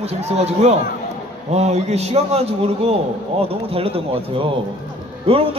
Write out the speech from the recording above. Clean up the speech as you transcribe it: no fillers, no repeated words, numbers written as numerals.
재밌어가지고요. 와, 이게 시간 가는 줄 모르고 너무 달렸던 것 같아요. 여러분들.